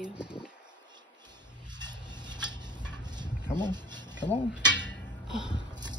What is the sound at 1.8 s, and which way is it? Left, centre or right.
Dishes, centre.